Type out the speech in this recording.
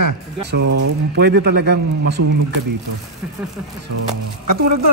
So, pwede talagang masunog ka dito. So, katulad doon.